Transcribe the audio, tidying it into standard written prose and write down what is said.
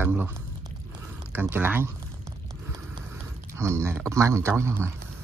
Cân luôn, cân cho lái. Mình úp máy mình chối luôn rồi.